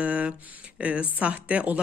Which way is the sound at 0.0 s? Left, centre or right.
Right.